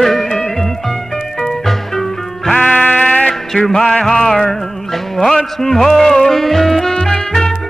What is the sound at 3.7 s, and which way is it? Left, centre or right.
Music, centre.